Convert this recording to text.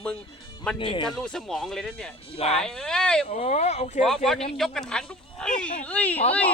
มึงมันยิงทะลุสมองเลยนะเนี่ยชิบหายเอ้ย โอ้โอเค พอ โอเคงั้น ยกกระถางทุกเอ้ยเอ้ยเอ้ย